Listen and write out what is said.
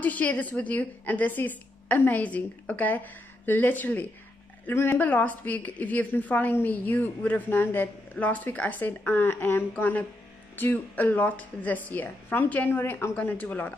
To share this with you, and this is amazing, okay? Literally. Remember last week, if you've been following me, you would have known that last week I said I am gonna do a lot this year. From January, I'm gonna do a lot.